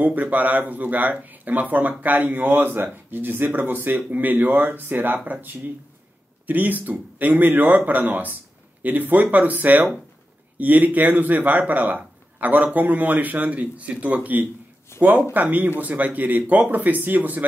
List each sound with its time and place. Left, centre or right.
0.0 s speech: right